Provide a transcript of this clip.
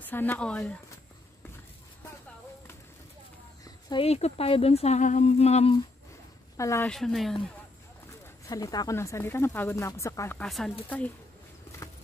Sana all. So, iikot tayo dun sa mga palasyo na yun. Salita ako ng salita. Napagod na ako sa kakasalita eh.